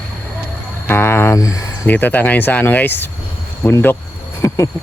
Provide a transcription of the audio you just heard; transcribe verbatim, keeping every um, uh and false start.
Um, dito tayo ngayon sa ano guys, bundok.